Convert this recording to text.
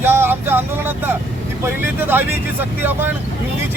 या आमच्या आंदोलनात ना की पहिली ते दहावीची सक्ती आपण हिंदीची.